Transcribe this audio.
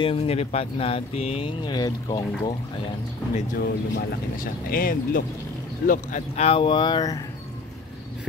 Yung nilipat nating Red Congo. Ayan, medyo lumalaki na siya. And look at our